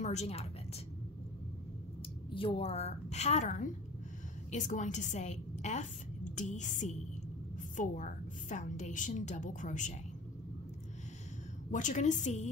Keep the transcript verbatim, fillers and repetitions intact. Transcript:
Emerging out of it. Your pattern is going to say F D C for foundation double crochet. What you're gonna see